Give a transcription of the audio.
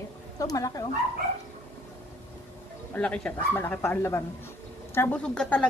Ito, malaki oh. Malaki siya, tapos malaki pa ang laman. Kaya busog ka talaga.